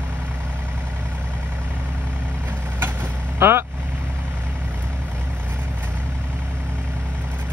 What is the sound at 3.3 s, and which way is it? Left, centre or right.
Vehicle, right.